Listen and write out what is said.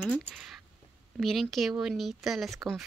Miren qué bonitas las